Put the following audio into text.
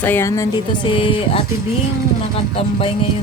Ayan, nandito si Ate Bing, nakatambay ngayon.